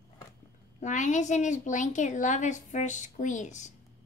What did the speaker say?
Linus in his blanket, love at first squeeze.